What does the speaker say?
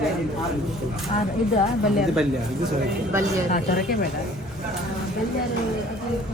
ಇದು ಬಲ್ಯ. ಇದು ಬಲ್ಯ, ಇದು ಸೊರಕೆ. ಬಲ್ಯ. ಸೊರಕೆ ಬೇಡ. ಬಲ್ಯಾರು.